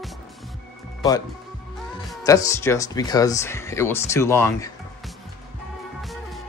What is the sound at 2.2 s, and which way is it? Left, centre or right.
Speech, centre.